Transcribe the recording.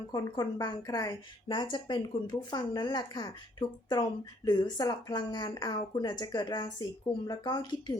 คนคนบางใคร น่าจะเป็นคุณผู้ฟังนั่นแหละค่ะ ทุกตรมหรือสลับพลังงานเอา คุณอาจจะเกิดราศีกุมแล้วก็คิดถึง